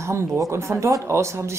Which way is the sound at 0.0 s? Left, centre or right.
Right.